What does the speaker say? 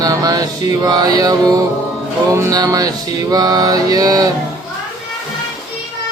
நம சிவாய ஓம் நம சிவாய.